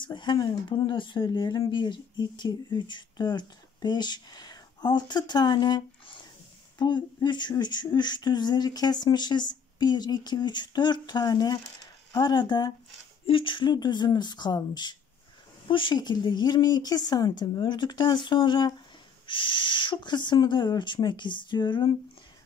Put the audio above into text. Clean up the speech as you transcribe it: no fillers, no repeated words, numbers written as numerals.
Hemen bunu da söyleyelim. 1, 2, 3, 4, 5, 6 tane bu 3 3 3 düzleri kesmişiz. 1, 2, 3, 4 tane arada üçlü düzümüz kalmış. Bu şekilde 22 santim ördükten sonra şu kısmı da ölçmek istiyorum.